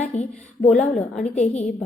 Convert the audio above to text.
बोलावलं आणि तेही.